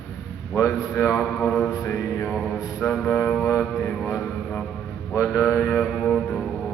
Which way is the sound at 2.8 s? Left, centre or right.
Left.